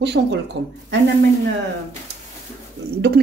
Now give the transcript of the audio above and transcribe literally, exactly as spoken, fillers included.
واش نقول لكم أنا من دوك.